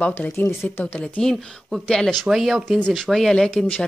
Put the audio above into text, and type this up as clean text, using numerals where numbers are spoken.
34 ل 36، وبتعلى شوية وبتنزل شوية، لكن مش.